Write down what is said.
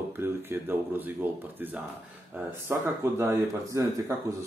Prilike da ugrozi gol Partizana. Svakako da je Partizan itekako.